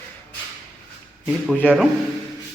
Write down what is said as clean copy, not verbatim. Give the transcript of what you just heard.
ఇది పూజా రూమ్.